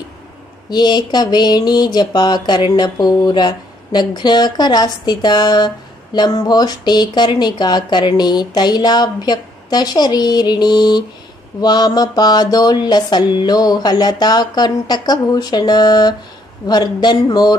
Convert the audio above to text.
एकवेणी जपाकर्णपूर नग्नकरास्थिता लम्भोष्टी कर्णिका Karni तैलाभ्यक्तशरीरिणी वामपादोल्लसल्लोहलताकण्टकभूषणा। वर्धन्मूर्।